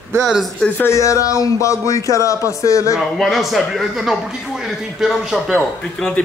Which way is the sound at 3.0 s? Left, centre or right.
Centre.